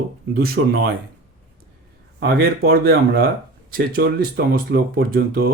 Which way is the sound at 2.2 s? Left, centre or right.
Right.